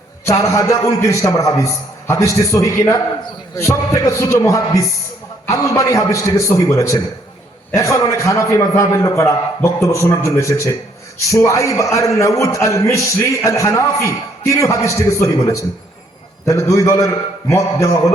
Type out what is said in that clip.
4029 নম্বর হাদিস। হাদিসটি সহি কিনা? সব থেকে ছোট মুহাদ্দিস আলবানী হাদিসটিকে সহি বলেছেন। এখন অনেক হানাফি মাযহাবের লোকেরা বক্তব্য শোনার জন্য এসেছে। শুআইব আর-নাউত আল মিশরি আল হানাফি তিনিও হাদিসটিকে সহি বলেছেন। তাহলে দুই দলের মত দেওয়া হলো।